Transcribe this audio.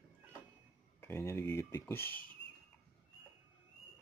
Kayaknya digigit tikus.